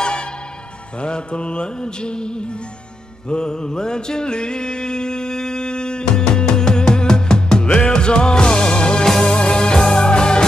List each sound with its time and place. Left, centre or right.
0.0 s music: left